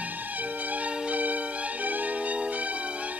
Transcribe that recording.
(no speech)